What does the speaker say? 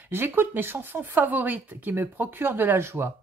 J'écoute mes chansons favorites qui me procurent de la joie.